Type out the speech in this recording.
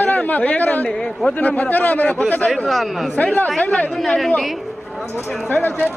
పోతున్నారండి.